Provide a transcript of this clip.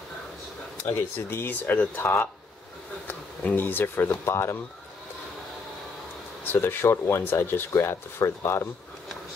Okay, so these are the top, and these are for the bottom. So the short ones I just grabbed for the bottom.